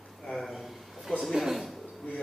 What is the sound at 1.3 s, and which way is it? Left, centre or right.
Speech, centre.